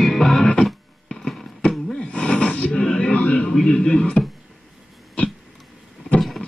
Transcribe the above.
We just do it.